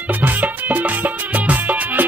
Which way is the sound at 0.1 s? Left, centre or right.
Right.